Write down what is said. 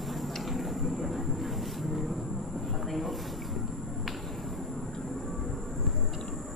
Patayo.